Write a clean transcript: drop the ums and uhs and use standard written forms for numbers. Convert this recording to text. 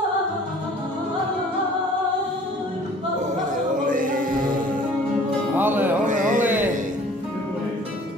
Ole, ole, ole.